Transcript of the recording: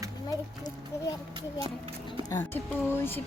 10분.